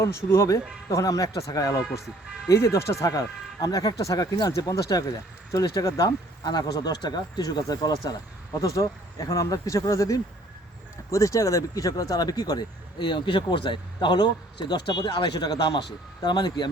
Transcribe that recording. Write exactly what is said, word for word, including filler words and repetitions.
শুরু হবে তখন আমরা একটা শাখা অ্যালাউ করছি। এই যে দশটা শাখার আমরা এক একটা শাখা কিনে আনছি পঞ্চাশ টাকা করে, চল্লিশ টাকার দাম, আনা খরচা দশ টাকা, টিস্যু কালচার কলার চারা। অথচ এখন আমরা কৃষকরা যদি পঁচিশ টাকা করে কৃষকরা চারা বিক্রি করে এই কৃষক পর্যায়ে, তাহলেও সে দশটা প্রতি আড়াইশো টাকা দাম আসে। তার মানে কি?